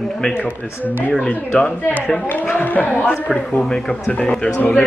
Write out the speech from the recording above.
Makeup is nearly done, I think. It's pretty cool makeup today. There's no